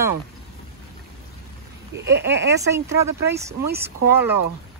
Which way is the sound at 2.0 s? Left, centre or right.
Right.